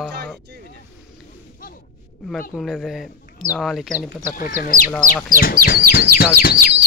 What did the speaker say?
میکوں انہیں دے ناں ہی کائنی پتہ کھوکھے میں، ولا آخر چل۔